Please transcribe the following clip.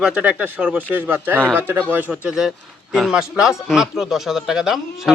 বাচ্চাটা একটা সর্বশেষ বাচ্চা, এই বাচ্চাটা বয়স হচ্ছে যে 3 মাস প্লাস, মাত্র 10,000 টাকা দাম।